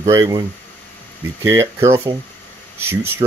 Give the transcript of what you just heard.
Great one. Be careful. Shoot straight.